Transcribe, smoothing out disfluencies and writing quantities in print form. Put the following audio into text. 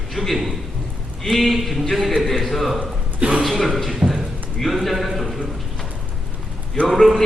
죽인 이 김정일에 대해서 존칭을 붙입니다. 위원장이라는 존칭을 붙입니다. 여러분이.